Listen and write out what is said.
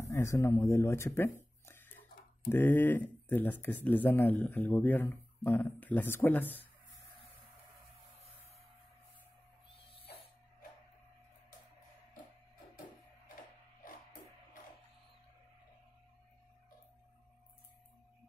Es una modelo HP de las que les dan al gobierno, a las escuelas.